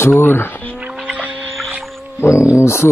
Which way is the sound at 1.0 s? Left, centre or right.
Right.